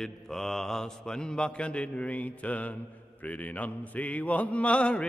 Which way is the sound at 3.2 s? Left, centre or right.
Left.